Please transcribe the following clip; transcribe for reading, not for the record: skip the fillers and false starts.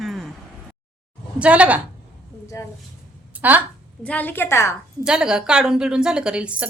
झालं का? झालं. हा. झालं की आता. झालं का? काढून बिडून झालं का रील्स?